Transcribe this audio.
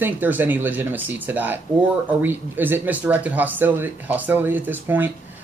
Think there's any legitimacy to that, or is it misdirected hostility at this point?